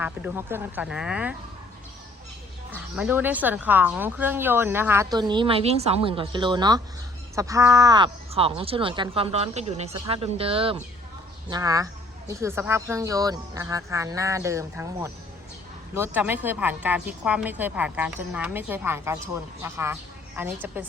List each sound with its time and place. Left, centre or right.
0.0 s speech: centre
2.7 s a woman's voice: centre